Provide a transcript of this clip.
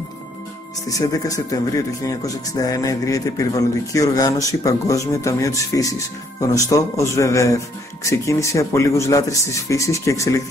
Στις 11 Σεπτεμβρίου του 1961 ιδρύεται η περιβαλλοντική οργάνωση Παγκόσμιο Ταμείο της Φύσης, γνωστό ως WWF. Ξεκίνησε από λίγους λάτρεις της φύσης και εξελίχθηκε.